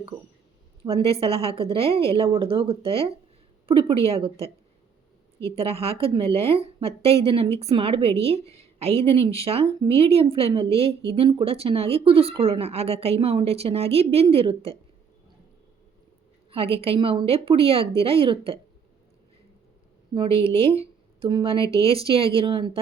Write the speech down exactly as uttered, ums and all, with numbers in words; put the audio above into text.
ಒಂದೇ ಸಲ ಹಾಕಿದ್ರೆ ಎಲ್ಲ ಒಡೆದೋಗುತ್ತೆ, ಪುಡಿ ಪುಡಿಯಾಗುತ್ತೆ. ಈ ಥರ ಹಾಕಿದ್ಮೇಲೆ ಮತ್ತೆ ಇದನ್ನು ಮಿಕ್ಸ್ ಮಾಡಬೇಡಿ. ಐದು ನಿಮಿಷ ಮೀಡಿಯಮ್ ಫ್ಲೇಮಲ್ಲಿ ಇದನ್ನು ಕೂಡ ಚೆನ್ನಾಗಿ ಕುದಿಸ್ಕೊಳ್ಳೋಣ. ಆಗ ಕೈಮಾ ಉಂಡೆ ಚೆನ್ನಾಗಿ ಬೆಂದಿರುತ್ತೆ, ಹಾಗೆ ಕೈಮಾ ಉಂಡೆ ಪುಡಿ ಆಗದಿರ ಇರುತ್ತೆ. ನೋಡಿ, ಇಲ್ಲಿ ತುಂಬಾ ಟೇಸ್ಟಿಯಾಗಿರುವಂಥ.